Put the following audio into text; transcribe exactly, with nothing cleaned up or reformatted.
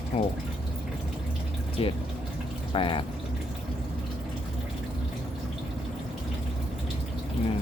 หก เจ็ด แปด หนึ่ง